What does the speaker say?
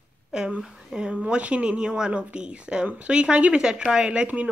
watching any one of these. So you can give it a try and let me know.